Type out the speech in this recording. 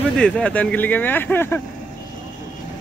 দিয়েছে এতন কি লিখে মিয়া।